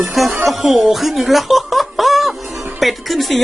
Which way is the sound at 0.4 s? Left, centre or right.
Centre.